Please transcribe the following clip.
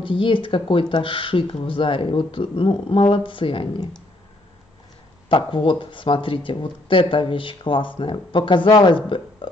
Есть какой-то шик в Заре. Вот, ну, молодцы они. Так вот, смотрите, вот эта вещь классная. Показалось бы,